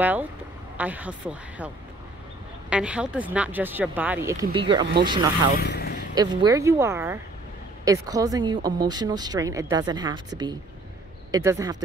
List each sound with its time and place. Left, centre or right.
0.0 s speech: centre
2.7 s speech: centre
5.6 s vehicle: left
6.1 s speech: centre